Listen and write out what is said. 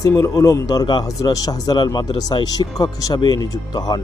কাসিমুল উলুম দরগাহ হজরত শাহজালাল মাদ্রাসায় শিক্ষক হিসাবে নিযুক্ত হন।